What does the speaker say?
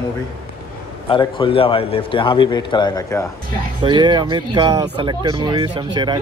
Movie. अरे खुल जा भाई लिफ्ट, यहाँ भी वेट कराएगा क्या? तो ये अमित का सेलेक्टेड मूवी शमशेरा।